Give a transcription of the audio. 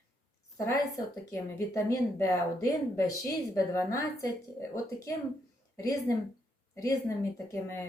Стараюся отакими вітамін В1, В6, В12, отаким різними такими.